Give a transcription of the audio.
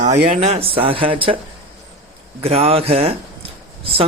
Nayana Sahaja Graha.